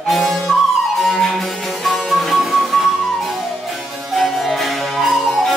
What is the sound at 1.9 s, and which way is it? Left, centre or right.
Music, centre.